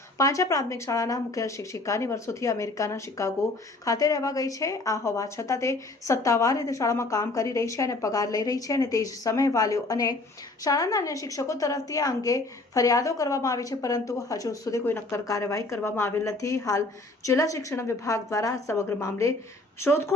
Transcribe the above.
પાંચા પ્રાથમિક શાળાના મુખ્ય શિક્ષિકાની વર્ષોથી અમેરિકાના શિકાગો ખાતે રહેવા ગઈ છે. આ હોવા છતાં તે સત્તાવાર રીતે શાળામાં કામ કરી રહી છે અને પગાર લઈ રહી છે અને તે જ સમયે વાલીઓ અને શાળાના અન્ય શિક્ષકો તરફથી આ અંગે ફરિયાદો કરવામાં આવી છે, પરંતુ હજુ સુધી કોઈ નક્કર કાર્યવાહી કરવામાં આવેલ નથી. હાલ જિલ્લા શિક્ષણ વિભાગ દ્વારા સમગ્ર મામલે શોધખોળ.